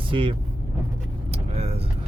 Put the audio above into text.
Е,